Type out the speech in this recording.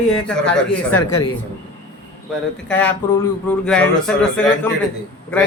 आहे का खाजगी आहे? सरकारी आहे. बरं, ते काय अप्रुव्हल ग्रँट सगळं सगळं कंप्लीट.